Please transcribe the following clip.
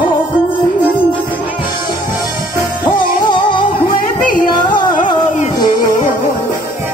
君，好过变。